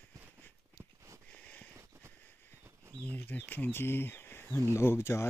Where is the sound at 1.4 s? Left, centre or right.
Centre.